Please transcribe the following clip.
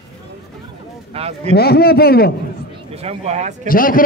Рахмат, палбан. Жаркырап.